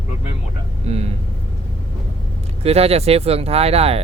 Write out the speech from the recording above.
รถไม่หมดอ่ะ อืม คือถ้าจะ save เฟืองท้ายได้